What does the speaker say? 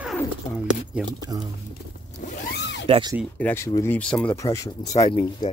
It actually relieves some of the pressure inside me that.